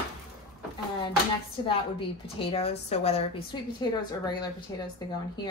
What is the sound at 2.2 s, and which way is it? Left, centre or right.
A woman's voice, centre.